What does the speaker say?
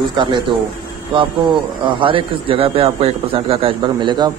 Use कर लेते हो तो आपको हर एक जगह पे आपको 1% का कैशबैक मिलेगा।